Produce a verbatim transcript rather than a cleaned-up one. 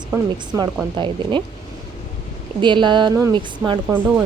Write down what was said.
Mix ಮಾಡ್ಕೊತಾ ಇದ್ದೀನಿ. ಇದೆಲ್ಲನೂ ಮಿಕ್ಸ್ ಮಾಡಿಕೊಂಡು.